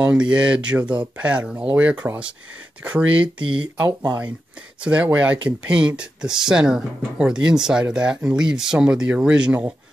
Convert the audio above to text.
Along the edge of the pattern all the way across to create the outline, so that way I can paint the center or the inside of that and leave some of the original